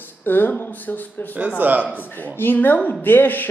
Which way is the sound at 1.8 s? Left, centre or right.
Left.